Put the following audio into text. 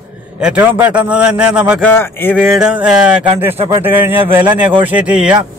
ഏറ്റവും പെട്ടെന്ന് തന്നെ നമുക്ക് ഈ വീട് കണ്ടിഷ്ടപ്പെട്ട് കഴിഞ്ഞാൽ വില നെഗോഷിയേറ്റ് ചെയ്യാം.